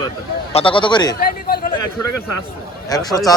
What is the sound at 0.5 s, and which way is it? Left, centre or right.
Speech, centre.